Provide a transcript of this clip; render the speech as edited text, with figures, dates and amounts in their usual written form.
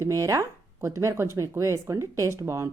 కొత్తిమీర కొంచెం ఎక్కువ వేసుకోండి, టేస్ట్ బాగుంటుంది.